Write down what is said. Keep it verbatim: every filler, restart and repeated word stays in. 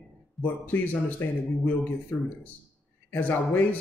But please understand that we will get through this. As our ways